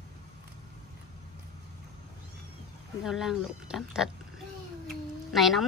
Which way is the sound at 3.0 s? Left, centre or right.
Centre.